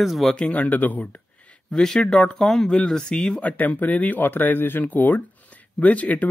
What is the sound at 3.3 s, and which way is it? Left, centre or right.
Speech, left.